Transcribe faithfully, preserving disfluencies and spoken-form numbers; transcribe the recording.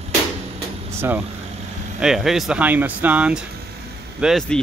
So, yeah, here's the Hymer stand. There's the